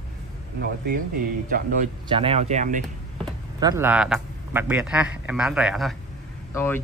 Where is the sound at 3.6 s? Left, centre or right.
Centre.